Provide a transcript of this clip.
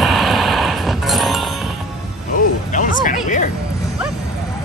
Oh, that one's kind of weird. What?